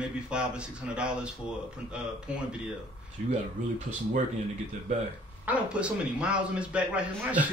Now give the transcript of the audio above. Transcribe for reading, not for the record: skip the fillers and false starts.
Maybe $500 or $600 for a porn video. So you got to really put some work in to get that back. I don't put so many miles on this back right here. My shit.